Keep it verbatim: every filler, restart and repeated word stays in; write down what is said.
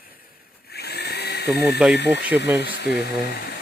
Тому дай Бог, щоб ми встигли.